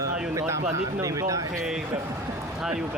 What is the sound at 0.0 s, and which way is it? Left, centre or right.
Speech, right.